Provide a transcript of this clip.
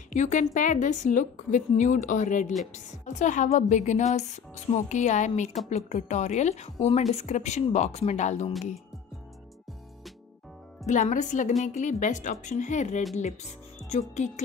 You can pair this look with nude or red lips. Also have a beginner's smoky eye makeup look tutorial, वो मैं description box में डाल दूंगी। Glamorous लगने के लिए बेस्ट ऑप्शन है रेड लिप्स, जो कि।